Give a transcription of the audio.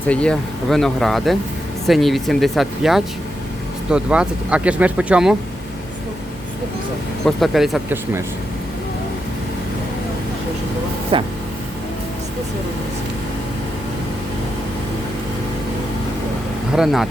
Це є виногради. Синій 85, 120. А кишмиш по чому? По 150 кишмиш. Все. Гранат.